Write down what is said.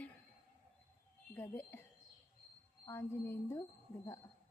ಗದೆ, ಆಂಜನೇಯಂದು ಗದ.